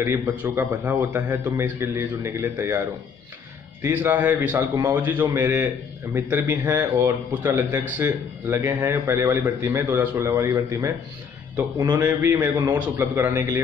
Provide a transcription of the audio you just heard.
गरीब बच्चों का भला होता है, तो मैं इसके लिए जुड़ने के लिए तैयार हूँ। तीसरा है विशाल कुमाऊं जी, जो मेरे मित्र भी हैं और पुस्तकालय अध्यक्ष लगे हैं पहले वाली भर्ती में, 2016 वाली भर्ती में, तो उन्होंने भी मेरे को नोट्स उपलब्ध कराने के लिए।